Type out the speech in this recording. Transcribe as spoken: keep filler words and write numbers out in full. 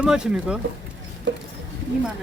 얼마치입니까? 이만.